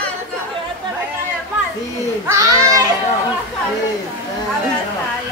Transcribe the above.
Sí, cero, sí, cero.